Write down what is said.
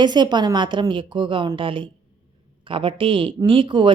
చేసే పని మాత్రం ఎక్కువగా ఉండాలి. కాబట్టి నీకు.